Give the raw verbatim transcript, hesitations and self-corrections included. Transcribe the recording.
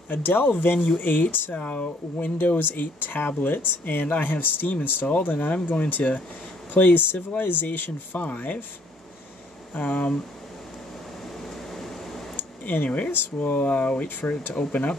A Dell Venue eight uh, Windows eight tablet, and I have Steam installed, and I'm going to play Civilization five. Um, anyways, we'll uh, wait for it to open up.